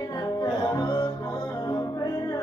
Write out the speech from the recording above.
Yeah.